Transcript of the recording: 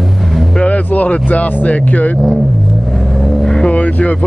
Now that's a lot of dust there, Coop. Oh, he's going to put